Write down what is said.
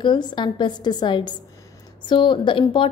And pesticides. So the important